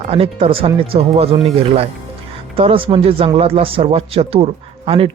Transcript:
अनेक तरसांनी चहूबाजूंनी घेरला आहे. तरस म्हणजे जंगलातला सर्वात चतुर आणि